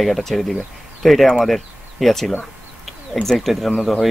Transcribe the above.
জায়গাটা ছেড়ে দিবে। তো এটাই আমাদের ইয়া ছিল, এক্সাক্ট এটার মতো হয়ে।